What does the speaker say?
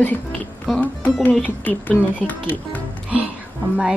새끼, 응? 콩콩이 새끼, 이쁜 내 새끼. 엄마.